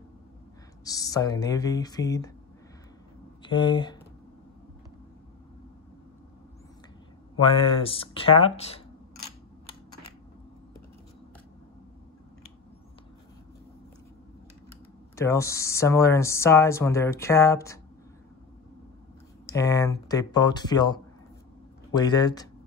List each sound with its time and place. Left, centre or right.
0.8 s speech: centre
3.4 s speech: centre
7.3 s speech: centre
15.1 s speech: centre
19.5 s speech: centre